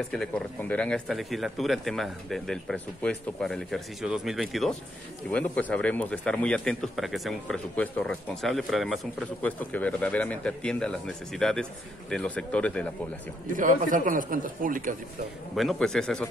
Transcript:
Que le corresponderán a esta legislatura, el tema del presupuesto para el ejercicio 2022. Y bueno, pues habremos de estar muy atentos para que sea un presupuesto responsable, pero además un presupuesto que verdaderamente atienda las necesidades de los sectores de la población. ¿Y qué va a pasar con las cuentas públicas, diputado? Bueno, pues esa es otra.